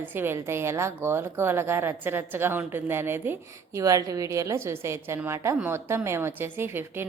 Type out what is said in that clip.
కలిసి వెళ్తే ఎలా గోలగోలగా రచ్చరచ్చగా ఉంటుంది అనేది ఇవాళ వీడియోలో చూసేయచ్చు అనమాట. మొత్తం మేము వచ్చేసి 15.